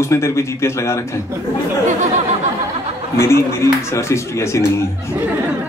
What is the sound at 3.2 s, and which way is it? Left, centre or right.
A man's voice, left.